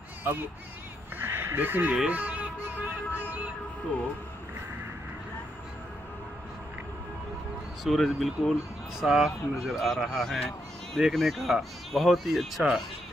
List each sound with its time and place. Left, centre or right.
0.2 s speech: right
2.0 s music: right
7.8 s speech: centre